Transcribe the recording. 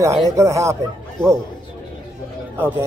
It ain't gonna happen. Whoa. Okay.